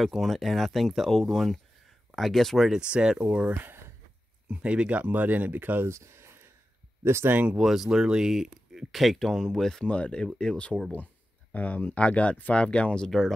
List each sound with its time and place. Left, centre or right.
0.0 s speech: centre
2.8 s speech: centre; by 5.9 s right
5.9 s a sound: right
7.0 s speech: right
7.6 s speech: centre
9.8 s speech: left
11.5 s speech: left; by 13.3 s centre